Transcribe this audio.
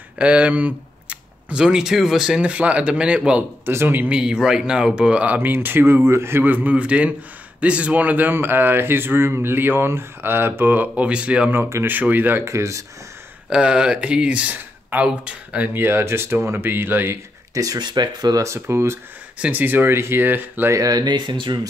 There's only two of us in the flat at the minute. Well, there's only me right now, but I mean two who have moved in. This is one of them, his room, Leon, but obviously I'm not going to show you that because he's out, and yeah, I just don't want to be like disrespectful, I suppose, since he's already here. Like, Nathan's room's